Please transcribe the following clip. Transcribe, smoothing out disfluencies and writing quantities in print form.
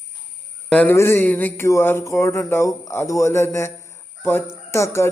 നിലവിൽ ഇതിന് QR code ഉണ്ടാവും. അതുപോലെ തന്നെ 10.